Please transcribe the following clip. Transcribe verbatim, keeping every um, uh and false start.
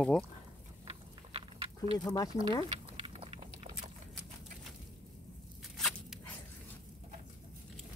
먹어. 그게 더 맛있네?